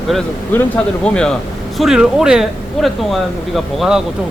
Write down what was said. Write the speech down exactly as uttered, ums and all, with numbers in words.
그래서 그런 차들을 보면 수리를 오래 오랫동안 우리가 보관하고 좀.